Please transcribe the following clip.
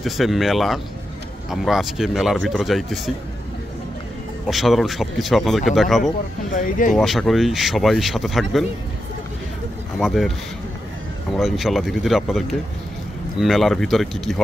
হইতেছে মেলা, আমরা আজকে মেলার ভিতরে যাইতেছি। অসাধারণ সব কিছু আপনাদেরকে দেখাবো, তো আশা করি সবাই সাথে থাকবেন আমাদের। আমরা ইনশাল্লাহ ধীরে ধীরে আপনাদেরকে মেলার ভিতরে কি কি হয়।